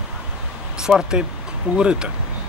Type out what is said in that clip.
Foarte urâtă.